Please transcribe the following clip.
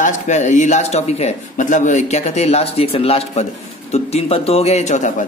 ये last topic है, मतलब क्या कहते हैं, last reaction, last पद। तो 3 पद तो हो गया, ये चौथा पद।